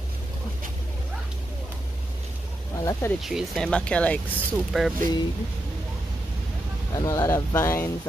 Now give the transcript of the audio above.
A lot of the trees in back here like super big and a lot of vines.